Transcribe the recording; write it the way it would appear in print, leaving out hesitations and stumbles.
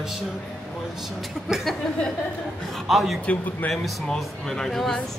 One shot, one shot. Ah, you can put name is small when I do this.